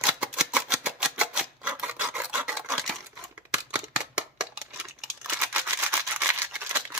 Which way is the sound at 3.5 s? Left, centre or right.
Centre.